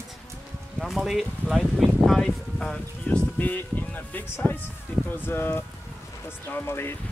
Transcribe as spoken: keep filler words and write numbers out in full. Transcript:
Normally light wind kite uh, used to be in a big size because uh, that's normally.